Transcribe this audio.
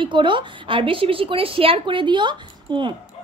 করো, আর বেশি বেশি করে শেয়ার করে দিও।